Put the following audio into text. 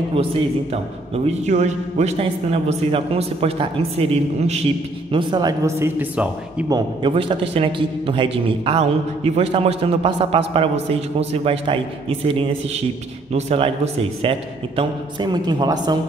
Com vocês? Então, no vídeo de hoje vou estar ensinando a vocês a como você pode estar inserindo um chip no celular de vocês, pessoal. E bom, eu vou estar testando aqui no Redmi A1 e vou estar mostrando passo a passo para vocês de como você vai estar aí inserindo esse chip no celular de vocês, certo? Então, sem muita enrolação,